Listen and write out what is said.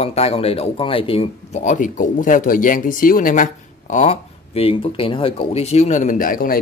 Vân tay còn đầy đủ. Con này thì vỏ thì cũ theo thời gian tí xíu anh em ha. Đó, viền vứt thì nó hơi cũ tí xíu nên mình để con này.